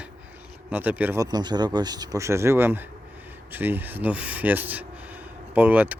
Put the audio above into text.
Na tę pierwotną szerokość poszerzyłem, czyli znów jest pole.